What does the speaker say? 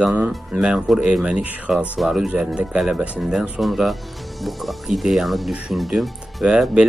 Azərbaycanın mənfur erməni işğalçıları üzərində qələbəsindən sonra bu ideyanı düşündüm və belə.